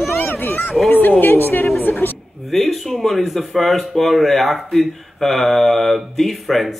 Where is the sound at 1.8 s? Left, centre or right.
Left.